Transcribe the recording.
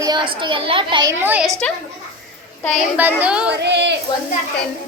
ಅಷ್ಟಿಗೆಲ್ಲ time ಎಷ್ಟು? Time ಬಂದು 1:10.